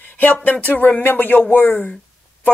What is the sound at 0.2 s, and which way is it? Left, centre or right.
Speech, left.